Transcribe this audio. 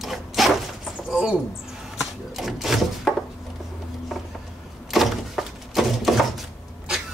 Oh!